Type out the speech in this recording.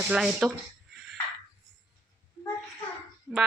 आहे तो.